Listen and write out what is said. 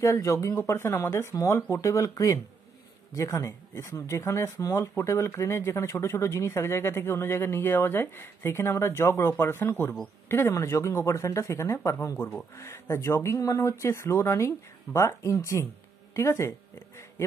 Jogging operation আমাদের small portable crane, যেখানে যেখানে স্মল পোর্টেবল ক্রেনের যেখানে ছোট ছোট জিনিস এক জায়গা থেকে অন্য জায়গায় নিয়ে যাওয়া যায়, সেখানে আমরা জগ অপারেশন করব, ঠিক আছে? মানে জগিং অপারেশনটা সেখানে পারফর্ম করব। তা জগিং মানে হচ্ছে স্লো রানিং বা ইঞ্চিং, ঠিক আছে?